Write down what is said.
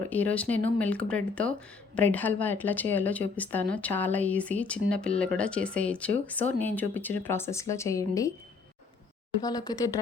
ఈరోజు నేను milk బ్రెడ్తో bread halwa ఎట్లా చేయాలో చూపిస్తాను. చాలా ఈజీ, చిన్న పిల్లలు కూడా చేసేయచ్చు. సో నేను చూపించిన ప్రాసెస్లో చేయండి. హల్వాలోకి అయితే డ్రై